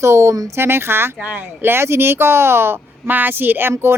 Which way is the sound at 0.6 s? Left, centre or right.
Right.